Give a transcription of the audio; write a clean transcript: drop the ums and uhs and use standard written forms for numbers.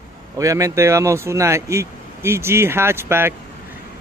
Obviamente llevamos una EG hatchback.